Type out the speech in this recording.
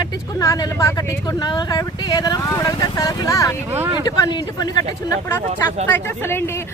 కట్టించుకున్న 6 నెలలు బాగా కట్టించుకుంటున్నారు కాబట్టి ఏదైనా చూడాలి కదా సార్. అసలు ఇంటి పన్ను కట్టించుకున్నప్పుడు అసలు చెత్త అయితే అసలేండి.